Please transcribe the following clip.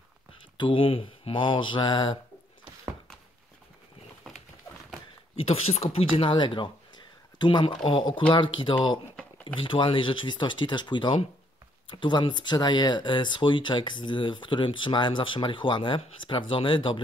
Tu może. I to wszystko pójdzie na Allegro. Tu mam okularki do wirtualnej rzeczywistości, też pójdą. Tu wam sprzedaję słoiczek, w którym trzymałem zawsze marihuanę. Sprawdzony, dobry.